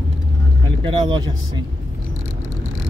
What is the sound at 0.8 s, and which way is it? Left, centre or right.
Speech, right.